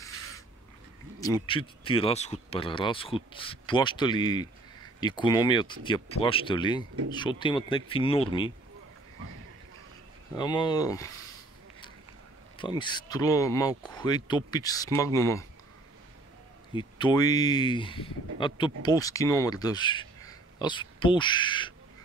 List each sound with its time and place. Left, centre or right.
1.2 s speech: centre
10.3 s speech: centre
12.5 s speech: centre
16.7 s speech: centre